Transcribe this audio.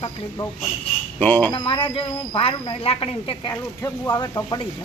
તકલીફ બહુ પડે. અને મારા જે હું ભારું ને લાકડીને તે કે ઠેબુ આવે તો પડી જાય.